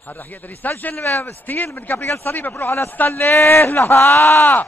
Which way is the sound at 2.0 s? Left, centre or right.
Left.